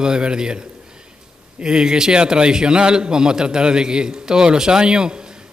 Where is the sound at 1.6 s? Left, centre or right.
Centre.